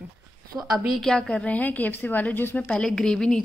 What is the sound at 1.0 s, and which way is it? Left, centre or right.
Speech, centre.